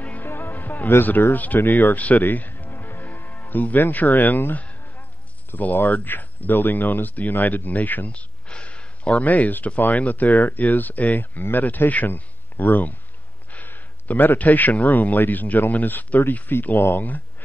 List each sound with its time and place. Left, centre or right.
0.2 s music: left
1.3 s a man's voice: left
8.1 s a sound: left
9.2 s a man's voice: left